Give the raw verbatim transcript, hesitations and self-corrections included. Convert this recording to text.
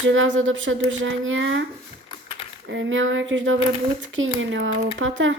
Żelazo do przedłużenia. Y, Miała jakieś dobre budki, nie miała łopatę.